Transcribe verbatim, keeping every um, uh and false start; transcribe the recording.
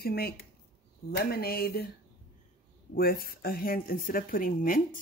You can make lemonade with a hint, instead of putting mint.